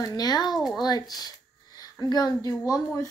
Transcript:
Now I'm going to do one more